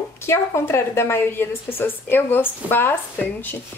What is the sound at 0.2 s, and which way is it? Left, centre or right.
A woman's voice, left.